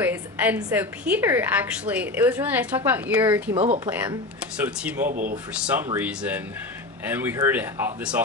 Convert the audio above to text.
And so Peter, actually, it was really nice to talk about your T-Mobile plan. So T-Mobile, for some reason, and we heard this.